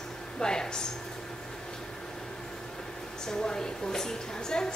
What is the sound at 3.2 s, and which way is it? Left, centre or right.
A woman's voice, centre.